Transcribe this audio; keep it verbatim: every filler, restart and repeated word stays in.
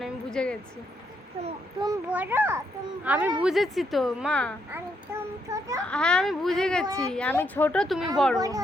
আমি বুঝে গেছি। তুমি বড়, তুমি আমি বুঝেছি তো মা। আমি তুমি ছোট। হ্যাঁ, আমি বুঝে গেছি, আমি ছোট, তুমি বড়।